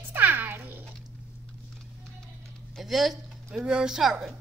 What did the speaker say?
Started. And this is your servant.